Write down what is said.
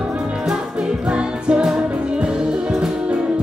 Plastic lantern you.